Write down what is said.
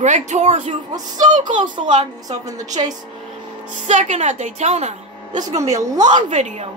Greg Torres, who was so close to locking himself in the chase, second at Daytona. This is going to be a long video.